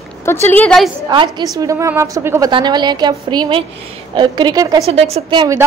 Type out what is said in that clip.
तो चलिए गाइस, आज की इस वीडियो में हम आप सभी को बताने वाले हैं कि आप फ्री में क्रिकेट कैसे देख सकते हैं।